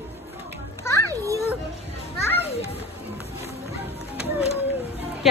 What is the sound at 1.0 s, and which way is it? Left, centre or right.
Children playing, centre.